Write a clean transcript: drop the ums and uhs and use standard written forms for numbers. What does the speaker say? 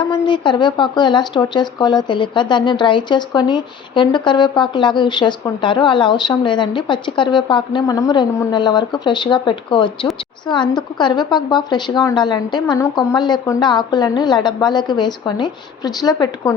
చాలామంది కరివేపాకు ఎలా స్టోర్ చేసుకోవాలో తెలియక దాన్ని డ్రై చేసుకొని ఎండు కరివేపాకు లాగా యూస్ చేసుకుంటారు. అలా అవసరం లేదండి. పచ్చి కరివేపాకునే మనము 2-3 నెలల వరకు ఫ్రెష్గా పెట్టుకోవచ్చు. సో అందుకు కరివేపాకు బాగా ఫ్రెష్గా ఉండాలంటే మనం కొమ్మలు లేకుండా ఆకులన్నీ ఇలా డబ్బాలోకి వేసుకొని ఫ్రిడ్జ్లో పెట్టుకుంటే.